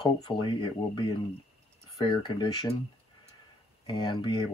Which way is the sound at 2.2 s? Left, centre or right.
Centre.